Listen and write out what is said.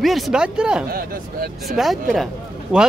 كبير 7 دراهم. هذا 7 دراهم. 7 دراهم.